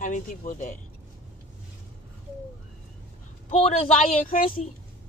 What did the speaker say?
How many people is that? 4. Pull Zaya and Chrissy.